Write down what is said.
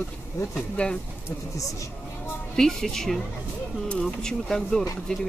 Эти? Да. Это тысячи. Тысячи? А почему так дорого деревянные?